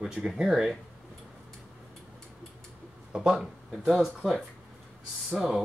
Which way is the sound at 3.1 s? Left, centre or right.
Centre.